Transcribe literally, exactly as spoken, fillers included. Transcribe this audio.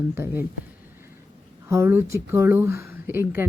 ಅಂತ ಹೇಳಿ. ಅವಳು ಚಿಕ್ಕವಳು ಹೆಂಗೆ.